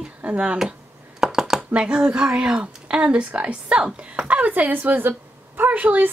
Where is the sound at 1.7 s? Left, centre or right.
Centre.